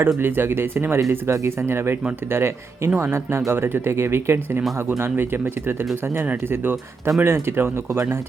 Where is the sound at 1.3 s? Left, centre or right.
Right.